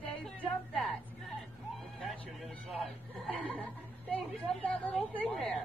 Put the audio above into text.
Dave, jump that. We'll catch you on the other side. Dave, jump that little thing there.